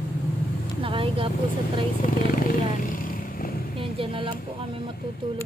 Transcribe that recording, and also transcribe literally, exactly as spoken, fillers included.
Nakahiga po sa tricycle. Ayan. Ayan, dyan na lang po kami matutulog.